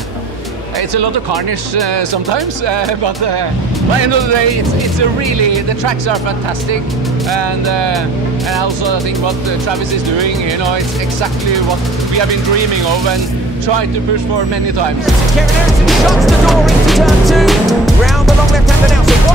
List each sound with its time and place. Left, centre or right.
0.9 s speech: right
2.0 s speech: right
8.9 s speech: right
15.8 s speech: centre